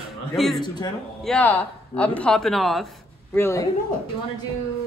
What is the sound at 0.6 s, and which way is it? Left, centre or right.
Speech, centre.